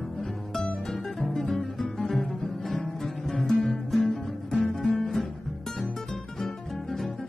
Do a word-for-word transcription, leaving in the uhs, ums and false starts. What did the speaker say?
(no speech)